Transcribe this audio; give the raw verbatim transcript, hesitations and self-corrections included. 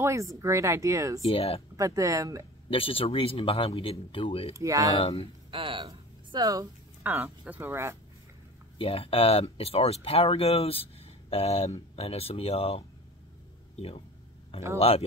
Always great ideas. Yeah. But then there's just a reason behind we didn't do it. Yeah. Um, uh, so, I don't know. That's where we're at. Yeah. Um, as far as power goes, um, I know some of y'all, you know, I know oh. a lot of y'all.